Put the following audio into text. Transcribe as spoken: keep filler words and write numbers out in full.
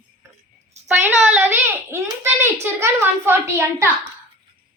పైన వాళ్ళది ఇంతనే ఇచ్చారు కానీ వన్ ఫార్టీ అంట.